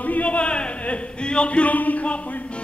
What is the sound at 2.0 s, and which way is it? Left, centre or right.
Music, left.